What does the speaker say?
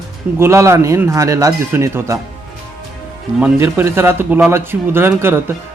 गुलालाने न्हालेला दिसून येत होता. मंदिर परिसरात गुलालाची उधळण करत.